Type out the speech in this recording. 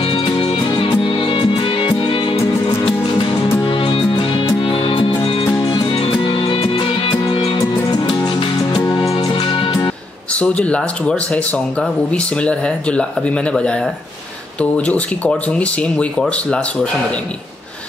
सो जो last verse है इस सॉन्ग का वो भी सिमिलर है जो अभी मैंने बजाया है, तो जो उसकी कॉर्ड्स होंगी सेम वही chords last verse में बजेंगी।